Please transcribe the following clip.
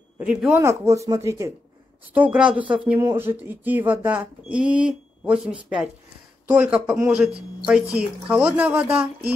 Ребенок, вот смотрите, 100 градусов не может идти вода и 85. Только может пойти холодная вода и